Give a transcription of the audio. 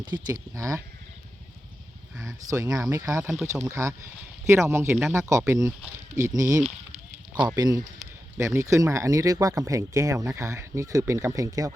ที่ 7 นะ สวยงามไหมคะท่านผู้ชมคะที่เรามองเห็นด้านหน้าก่อเป็นอิฐนี้ ก่อเป็น แบบนี้ขึ้นมา อันนี้เรียกว่ากำแพงแก้วนะคะ นี่คือเป็นกำแพงแก้ว